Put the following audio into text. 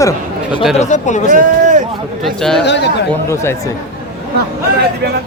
17। 17 চা 15 চাইছে।